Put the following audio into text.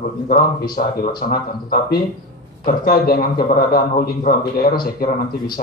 Holding ground bisa dilaksanakan. Tetapi terkait dengan keberadaan holding ground di daerah, saya kira nanti bisa.